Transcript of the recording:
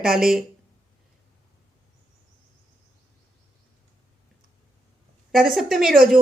పెట్టాలి. రథసప్తమి రోజు.